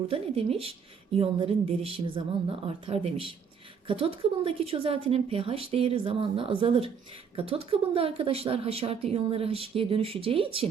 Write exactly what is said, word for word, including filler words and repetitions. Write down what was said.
Burada ne demiş? İyonların derişimi zamanla artar demiş. Katot kabındaki çözeltinin pH değeri zamanla azalır. Katot kabında arkadaşlar H artı iyonları H ikiye dönüşeceği için